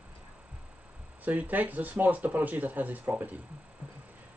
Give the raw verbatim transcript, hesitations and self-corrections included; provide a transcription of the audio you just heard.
So you take the smallest topology that has this property.